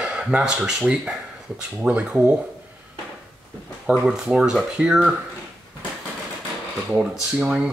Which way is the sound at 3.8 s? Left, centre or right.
Centre.